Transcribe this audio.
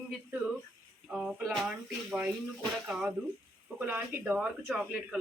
With ఒకలాంటి wine కూడా కాదు, ఒకలాంటి dark chocolate colour.